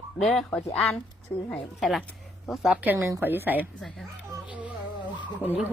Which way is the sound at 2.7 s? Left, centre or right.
Right.